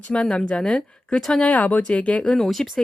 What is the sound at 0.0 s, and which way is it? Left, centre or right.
Speech, left.